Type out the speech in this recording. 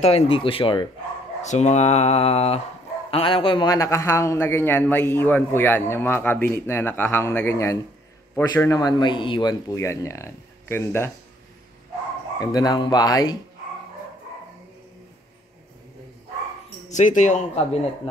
Ito hindi ko sure. So mga, ang alam ko yung mga nakahang na ganyan, maiiwan po yan. Yung mga cabinet na nakahang na ganyan, for sure naman maiiwan po yan. Yan. Ganda. Ganda ng bahay. So ito yung cabinet na.